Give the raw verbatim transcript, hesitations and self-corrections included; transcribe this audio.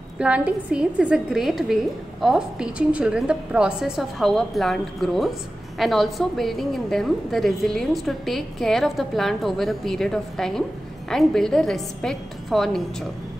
Planting seeds is a great way of teaching children the process of how a plant grows and also building in them the resilience to take care of the plant over a period of time and build a respect for nature.